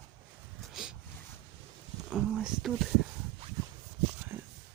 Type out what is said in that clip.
Ось тут.